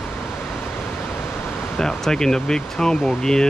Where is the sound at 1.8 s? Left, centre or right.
Centre.